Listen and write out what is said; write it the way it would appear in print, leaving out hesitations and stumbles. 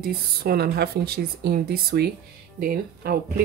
This 1.5 inches in this way. Then I'll place.